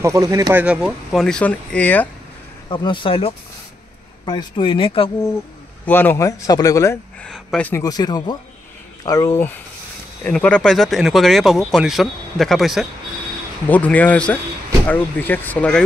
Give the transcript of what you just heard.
সকলোখিনি পাই যাব। কণ্ডিশ্যন এয়া আপোনাৰ চাই লওক। প্ৰাইচটো এনেই কাকো কোৱা নহয়, চাবলৈ গ'লে প্ৰাইচ নিগচিয়েট হ'ব। আৰু এনেকুৱা এটা প্ৰাইজত এনেকুৱা গাড়ীয়ে পাব। কণ্ডিশ্যন দেখা পাইছে, বহুত ধুনীয়া হৈছে আৰু বিশেষ চলা গাড়ী।